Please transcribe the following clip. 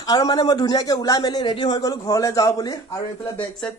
আৰু মানে মই ধুনীয়াকে ওলাই মেলি ৰেডি হৈ গ'লো ঘৰলৈ যাওঁ বুলি। আৰু এইফালে বেগ চেগ।